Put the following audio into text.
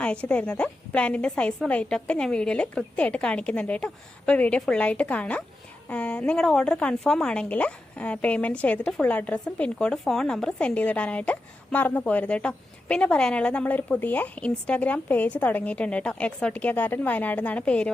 അയച്ചു തരുന്നത്. പ്ലാന്റിന്റെ സൈസും റേറ്റൊക്കെ ഞാൻ വീഡിയോയിൽ കൃത്യമായിട്ട് കാണിക്കുന്നുണ്ട് കേട്ടോ. അപ്പോൾ വീഡിയോ ഫുള്ളായിട്ട് കാണാം. നിങ്ങളുടെ ഓർഡർ കൺഫേം ആണെങ്കിൽ പേയ്മെൻറ്റ് ചെയ്തിട്ട് ഫുൾ അഡ്രസ്സും pincode phone number send ചെയ്തിടാനായിട്ട് മറന്നു പോകരുത് കേട്ടോ. പിന്നെ പറയാനുള്ളത്, നമ്മളൊരു പുതിയ ഇൻസ്റ്റാഗ്രാം പേജ് തുടങ്ങിയിട്ടുണ്ട് കേട്ടോ. എക്സോട്ടിക്ക ഗാർഡൻ വയനാട് എന്നാണ് പേര്.